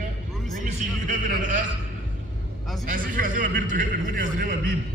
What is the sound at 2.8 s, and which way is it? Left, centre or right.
A man's voice, right.